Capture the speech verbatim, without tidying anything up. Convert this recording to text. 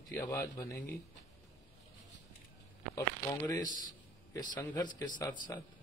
की आवाज बनेंगी और कांग्रेस के संघर्ष के साथ साथ।